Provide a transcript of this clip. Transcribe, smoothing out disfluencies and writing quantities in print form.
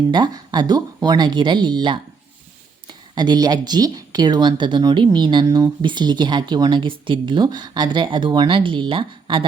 ಅದು ಒಣಗಿರಲಿಲ್ಲ. ಅದಿಲ್ಲಿ ಅಜ್ಜಿ ಕೇಳುವಂಥದ್ದು ನೋಡಿ, ಮೀನನ್ನು ಬಿಸಿಲಿಗೆ ಹಾಕಿ ಒಣಗಿಸ್ತಿದ್ಲು, ಆದರೆ ಅದು ಒಣಗಲಿಲ್ಲ.